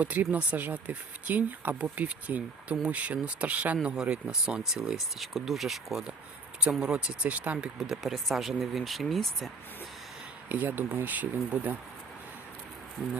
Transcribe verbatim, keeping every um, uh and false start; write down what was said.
Потрібно сажати в тінь або півтінь, тому що ну страшенно горить на сонці листячко, дуже шкода. В цьому році цей штамбік буде пересаджений в інше місце. І я думаю, що він буде.